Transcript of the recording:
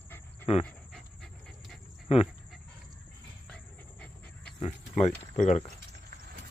മതി, പോയി കിടക്ക്.